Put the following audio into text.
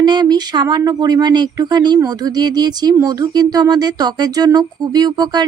এখানে আমি সামান্য পরিমাণে একটুখানি মধু দিয়ে দিয়েছি। মধু কিন্তু আমাদের ত্বকের জন্য খুবই উপকারী।